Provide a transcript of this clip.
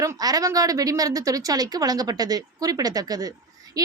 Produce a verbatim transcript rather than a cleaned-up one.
அரவங்காடு வெடிமருந்து தொழிற்சாலைக்கு வழங்கப்பட்டது குறிப்பிடத்தக்கது.